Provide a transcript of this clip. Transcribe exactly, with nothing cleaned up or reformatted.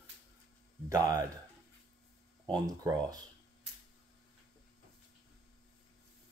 died on the cross.